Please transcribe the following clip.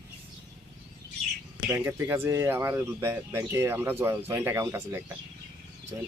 ব্যাংকের থেকে যে আমার ব্যাংকে আমরা জয়েন্ট অ্যাকাউন্ট আছিল একটা জয়েন্ট।